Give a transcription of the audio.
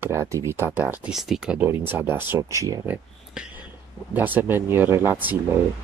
Creativitatea artistică, dorința de asociere, de asemenea relațiile.